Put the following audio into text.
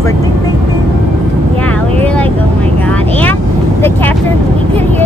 Like ding, ding, ding. Yeah, we were like, oh my god. And the captain, we could hear